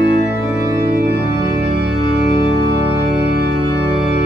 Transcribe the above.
(no speech)